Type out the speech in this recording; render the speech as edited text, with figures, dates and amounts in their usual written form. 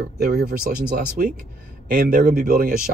They were here for selections last week, and they're going to be building a